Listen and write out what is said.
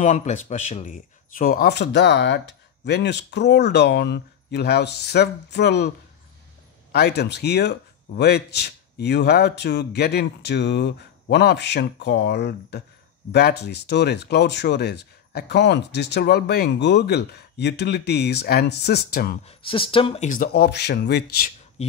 OnePlay especially. So after that, when you scroll down, you'll have several items here which you have to get into one option called battery storage, cloud storage, accounts, digital well-being, Google, utilities, and system. System is the option which